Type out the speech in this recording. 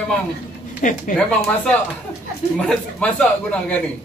Memang masak gunakan ni.